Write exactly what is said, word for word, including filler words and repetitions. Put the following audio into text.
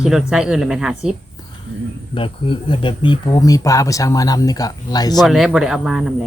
ขี่รถสายอื่นแล้วแม่นห้าสิบ แบบคือแบบมีปูมีปลาไปสร้างมานำนี่ก็ไหล บ่แล้วบ่ได้เอามานำแหละ.